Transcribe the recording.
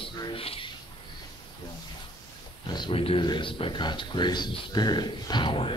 As we do this by God's grace and Spirit power.